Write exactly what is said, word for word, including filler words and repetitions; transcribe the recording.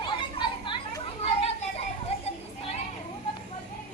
ખાલી પાણીપુરી.